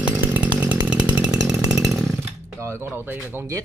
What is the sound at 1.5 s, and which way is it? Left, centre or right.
Chainsaw, centre.